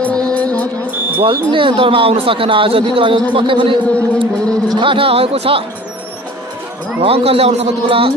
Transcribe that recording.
बल नियन्त्रणमा आउन सकेन। आज लागि पक्कै पनि घाटा भएको छ। अङ्क ल्याउन सफल।